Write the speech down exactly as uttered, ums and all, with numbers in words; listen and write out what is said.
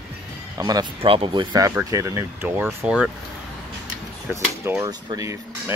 I'm gonna probably fabricate a new door for it, because this door is pretty